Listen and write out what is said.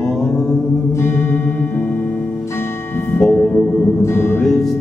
For it's